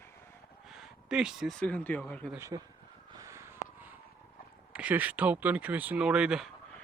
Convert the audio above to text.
Değişsin, sıkıntı yok arkadaşlar. Şöyle şu tavukların kümesinin orayı da.